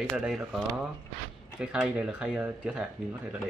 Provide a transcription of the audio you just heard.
Là đây là có cái khay, đây là khay chứa thẻ, mình có thể là để.